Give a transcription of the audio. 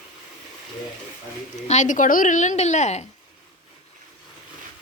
ആ, ഇത് കൂടെ ഉരുളുണ്ടല്ലേ?